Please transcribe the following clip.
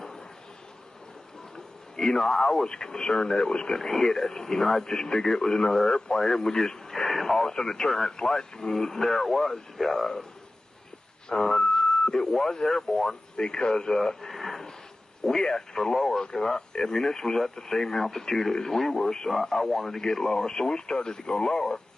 You know, I was concerned that it was going to hit us. You know, I just figured it was another airplane, and we just all of a sudden it turned its lights, and there it was. It was airborne because we asked for lower, because I mean, this was at the same altitude as we were, so I wanted to get lower. So we started to go lower.